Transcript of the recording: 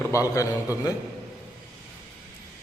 Balcony ఉంటుంది.